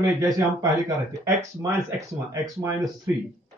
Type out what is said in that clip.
में जैसे हम पहले कर रहे थे, x minus x1, x minus 3।